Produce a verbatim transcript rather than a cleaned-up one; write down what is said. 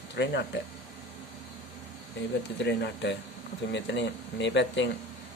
ඉතුරු වෙන්නේ අට. මේ පැත්තේ ඉතුරු වෙන්නේ අට. අපි මෙතන මේ පැත්තෙන්.